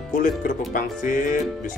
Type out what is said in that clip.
Kulit kerupuk pangsit bisa.